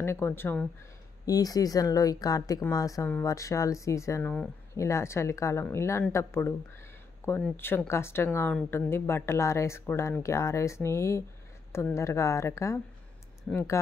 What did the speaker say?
కొంచెం ఈ సీజన్లో, ఈ కార్తీక మాసం, వర్షాల సీజను, ఇలా చలికాలం, ఇలాంటప్పుడు కొంచెం కష్టంగా ఉంటుంది బట్టలు ఆరేసుకోవడానికి. ఆరేసినవి తొందరగా ఆరక. ఇంకా.